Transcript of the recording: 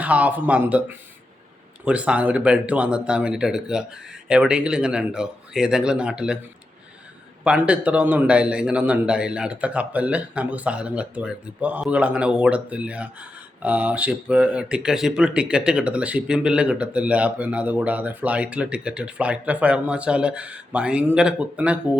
Half month ഒരു സാധനം, ഒരു ബെഡ് വന്നെത്താൻ വേണ്ടിയിട്ട് എടുക്കുക. എവിടെയെങ്കിലും ഇങ്ങനെ ഉണ്ടോ ഏതെങ്കിലും നാട്ടിൽ? പണ്ട് ഇത്ര ഒന്നും ഉണ്ടായില്ല, ഇങ്ങനെയൊന്നും ഉണ്ടായില്ല. അടുത്ത കപ്പലിൽ നമുക്ക് സാധനങ്ങൾ എത്തുമായിരുന്നു. ഇപ്പോൾ ആളുകൾ അങ്ങനെ ഓടത്തില്ല. ഷിപ്പിൽ ടിക്കറ്റ് കിട്ടത്തില്ല, ഷിപ്പിംഗ് ബില്ല് കിട്ടത്തില്ല. പിന്നെ അതുകൂടാതെ ഫ്ലൈറ്റിൽ ടിക്കറ്റ്, ഫ്ലൈറ്റിലെ ഫെയർ എന്ന് വെച്ചാൽ ഭയങ്കര കുത്തനെ.